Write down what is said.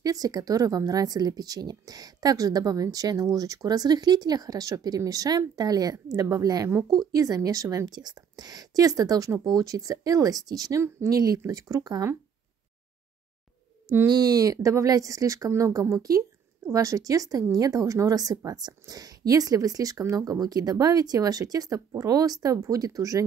Специи, которые вам нравятся для печенья. Также добавим чайную ложечку разрыхлителя, хорошо перемешаем. Далее добавляем муку и замешиваем тесто. Тесто должно получиться эластичным, не липнуть к рукам. Не добавляйте слишком много муки, ваше тесто не должно рассыпаться. Если вы слишком много муки добавите, ваше тесто просто будет уже